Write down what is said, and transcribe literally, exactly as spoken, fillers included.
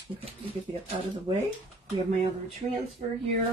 Okay, let me get that out of the way. We have my other transfer here.